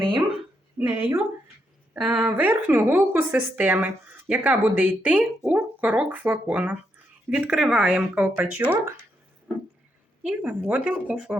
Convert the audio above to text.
Нею верхню голку системи, яка буде йти у корок флакона. Відкриваємо колпачок і вводимо у флакон.